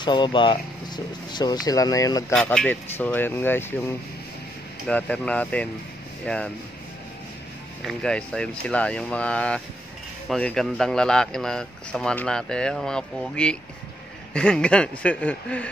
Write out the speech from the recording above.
Sa baba, so sila na yung nagkakabit. So ayan guys, yung gutter natin. Ayan. Ayan guys, ayun sila, yung mga magagandang lalaki na kasamahan natin. Ayan, mga pogi. Guys.